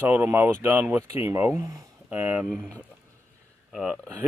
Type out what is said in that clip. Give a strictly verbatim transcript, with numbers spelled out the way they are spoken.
Told him I was done with chemo, and uh,